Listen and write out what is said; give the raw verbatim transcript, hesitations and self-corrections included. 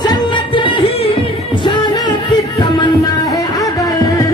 जन्नत नहीं जाने की तमन्ना है अगर।